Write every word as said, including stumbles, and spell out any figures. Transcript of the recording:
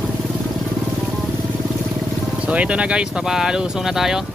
So ito na guys, papalusong na tayo.